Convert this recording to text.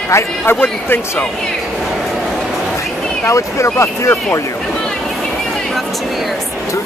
I wouldn't think so. Now, it's been a rough year for you. Rough 2 years.